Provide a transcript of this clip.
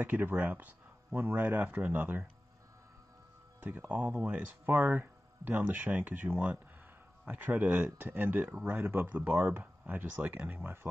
Consecutive wraps, one right after another. Take it all the way as far down the shank as you want. I try to end it right above the barb. I just like ending my fly.